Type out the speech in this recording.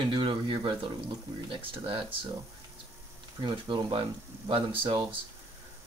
Gonna do it over here, but I thought it would look weird next to that, so it's pretty much build them by themselves.